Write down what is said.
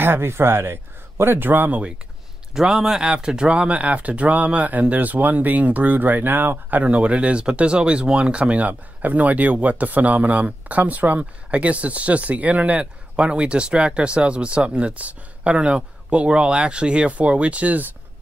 Happy Friday. What a drama week. Drama after drama after drama, and there's one being brewed right now. I don't know what it is, but there's always one coming up. I have no idea what the phenomenon comes from. I guess it's just the internet. Why don't we distract ourselves with something that's, I don't know, what we're all actually here for, which is